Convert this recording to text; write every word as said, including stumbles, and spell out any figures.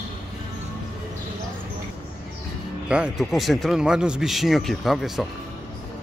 Tá? Eu tô concentrando mais nos bichinhos aqui, tá, pessoal?